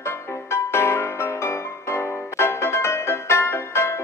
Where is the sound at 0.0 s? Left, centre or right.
Left.